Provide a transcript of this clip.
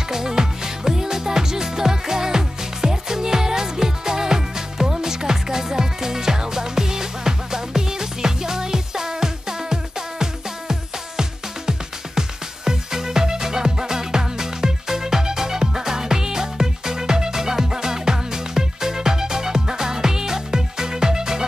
Было так жестоко, сердце мне разбито. Помнишь, как сказал ты: «Чао, бамбино, бамбино, сеньорита».